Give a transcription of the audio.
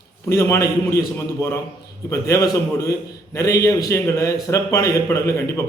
புனிதமான இருமுடியை சுமந்து போகிறோம். இப்போ தேவசம் போர்டு நிறைய விஷயங்களை சிறப்பான ஏற்பாடுகளை கண்டிப்பாக.